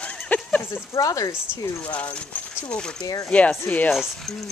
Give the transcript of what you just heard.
Because his brother's too overbearing. Yes, he is.